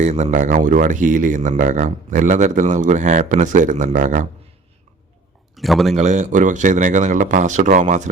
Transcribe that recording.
ചെയ്യുന്നുണ്ടാകാം, ഒരുപാട് ഹീൽ ചെയ്യുന്നുണ്ടാകാം, എല്ലാ തരത്തിലും നിങ്ങൾക്കൊരു ഹാപ്പിനെസ് തരുന്നുണ്ടാകാം. അപ്പോൾ നിങ്ങൾ ഒരു പക്ഷേ ഇതിനൊക്കെ നിങ്ങളുടെ പാസ്റ്റ് ട്രോമാസിനെ.